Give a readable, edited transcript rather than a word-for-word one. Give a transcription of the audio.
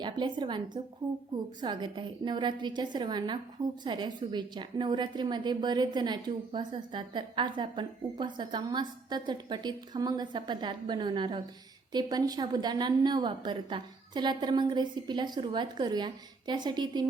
आपल्या सर्वांचं खूप खूप स्वागत आहे. नवरात्रीच्या सर्वांना खूप साऱ्या शुभेच्छा. नवरात्रीमध्ये बरेच जणांचे उपवास असतात, तर आज आपण उपवासाचा मस्त चटपटीत खमंग असा पदार्थ बनवणार आहोत, ते पण साबुदाणा न वापरता. चला तर मग रेसिपीला सुरुवात करूया. त्यासाठी ते